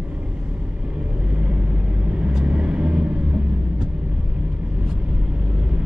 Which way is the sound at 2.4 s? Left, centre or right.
Right.